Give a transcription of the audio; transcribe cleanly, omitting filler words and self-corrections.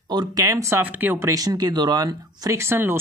और cam shaft के operation के दौरान फ्रिक्शन।